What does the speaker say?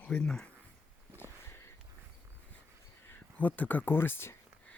Видно. От така користь.